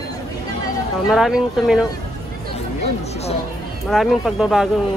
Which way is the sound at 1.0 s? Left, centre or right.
Centre.